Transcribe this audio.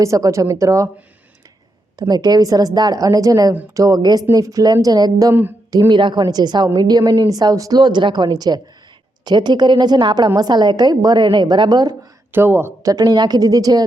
શકો છો મિત્રો તમે કેવી સરસ દાળ. અને છે ને જો ગેસની ફ્લેમ છે ને એકદમ ધીમી રાખવાની છે, સાવ મીડિયમ એની સાવ સ્લો જ રાખવાની છે, જેથી કરીને છે ને આપણા મસાલા એ કંઈ બરે નહીં, બરાબર. જુઓ, ચટણી નાખી દીધી છે.